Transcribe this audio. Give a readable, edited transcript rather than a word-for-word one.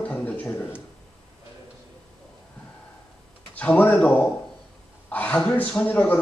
못하는 거예요, 죄를. 잠언에도 악을 선이라.